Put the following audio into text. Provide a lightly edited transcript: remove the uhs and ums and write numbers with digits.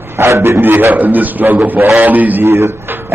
I've been here in this struggle for all these years.